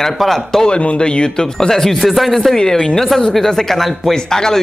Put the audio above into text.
Para todo el mundo de YouTube. O sea, si usted está viendo este video y no está suscrito a este canal, pues hágalo de